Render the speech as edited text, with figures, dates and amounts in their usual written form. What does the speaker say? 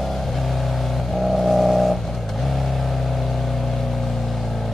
(no speech)